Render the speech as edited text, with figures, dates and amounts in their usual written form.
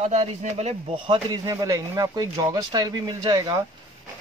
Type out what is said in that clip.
ज़्यादा रीजनेबल है, बहुत रीजनेबल है। इनमें आपको एक जॉगर स्टाइल भी मिल जाएगा।